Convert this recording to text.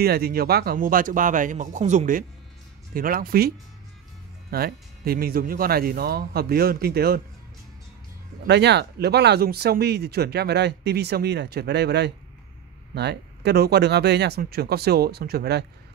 Này thì nhiều bác là mua 3,3 triệu về nhưng mà cũng không dùng đến thì nó lãng phí. Đấy, thì mình dùng những con này thì nó hợp lý hơn, kinh tế hơn. Đây nhá, nếu bác nào dùng Xiaomi thì chuyển cho em về đây, TV Xiaomi này, chuyển về đây vào đây. Đấy, kết nối qua đường AV nhá, xong chuyển coaxial, xong chuyển về đây.